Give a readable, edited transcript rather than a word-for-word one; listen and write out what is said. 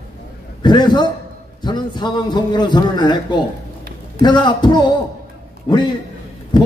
그래서 저는 사망 선고를 선언을 했고, 그래서 앞으로 우리.